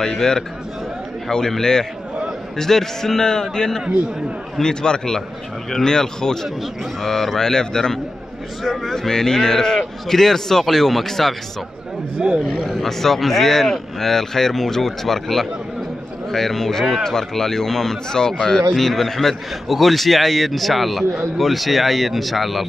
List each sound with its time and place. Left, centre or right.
0.0 s speech: centre
1.6 s speech: centre
12.5 s speech: centre
18.7 s a man's voice: centre